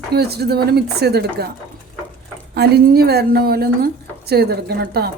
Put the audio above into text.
വെച്ചിട്ട് ഇതുപോലെ മിക്സ് ചെയ്തെടുക്കുക. അലിഞ്ഞ് വരണ പോലെ ഒന്ന് ചെയ്തെടുക്കണം കേട്ടോ.